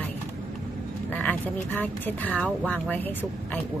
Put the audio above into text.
นะอาจจะมีผ้าเช็ดเท้าวางไว้ให้ซุกไออุ่น